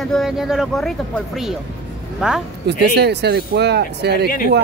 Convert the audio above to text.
Anduve vendiendo los gorritos por frío, ¿va? ¿Usted se adecua?